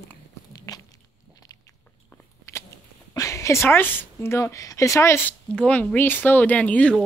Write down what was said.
His heart's going really slower than usual.